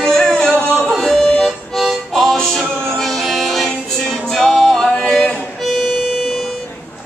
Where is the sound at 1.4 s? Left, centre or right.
Centre.